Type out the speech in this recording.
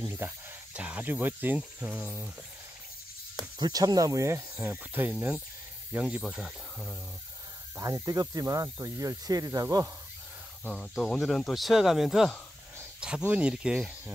입니다. 자, 아주 멋진 불참나무에 붙어있는 영지버섯. 많이 뜨겁지만 또 2월 7일이라고 또 오늘은 또 쉬어가면서 차분히 이렇게.